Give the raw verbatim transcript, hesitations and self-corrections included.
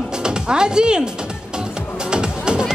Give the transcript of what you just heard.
Один.